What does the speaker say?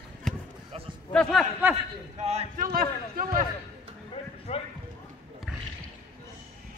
That's left, left. Still left, still left.